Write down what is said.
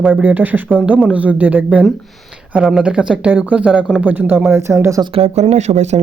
সবাই ভিডিওটা শেষ পর্যন্ত মনোযোগ দিয়ে দেখবেন। আর আপনাদের কাছে একটা রিকোয়েস্ট, যারা এখনো পর্যন্ত আমার এই চ্যানেলটা সাবস্ক্রাইব করেন না, সবাই।